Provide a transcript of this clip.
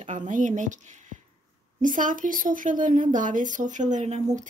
Ana yemek. Misafir sofralarına, davet sofralarına muhteşem.